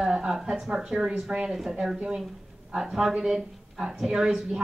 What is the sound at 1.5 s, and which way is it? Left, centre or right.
A woman's voice, centre.